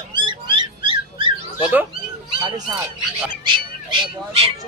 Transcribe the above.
কত? 7.5।